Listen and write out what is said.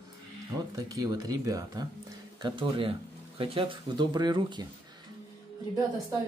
Вот такие вот ребята, которые хотят в добрые руки. Ребята ставят.